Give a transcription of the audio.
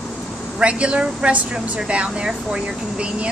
Regular restrooms are down there for your convenience.